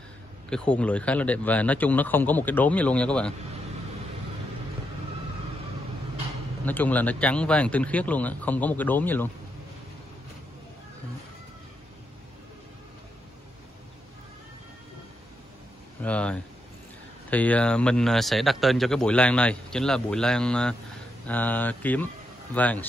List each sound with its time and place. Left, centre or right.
0.5 s speech: centre
6.6 s speech: centre
16.0 s speech: centre